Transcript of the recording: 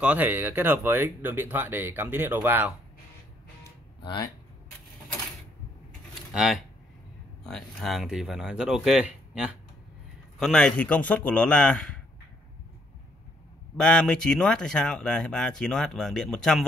Có thể kết hợp với đường điện thoại để cắm tín hiệu đầu vào. Đấy. Đây. Đấy, hàng thì phải nói rất ok nhá. Con này thì công suất của nó là 39W hay sao? Đây, 39W và điện 100V.